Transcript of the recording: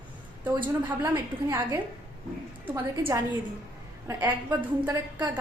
তো ওই জন্য ভাবলাম একটুখানি আগে তোমাদেরকে জানিয়ে দিই। একবার ধুমধাড়াক্কা।